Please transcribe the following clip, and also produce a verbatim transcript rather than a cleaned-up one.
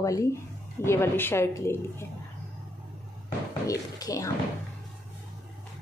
वाली ये वाली शर्ट ले ली है। ये देखिए यहाँ।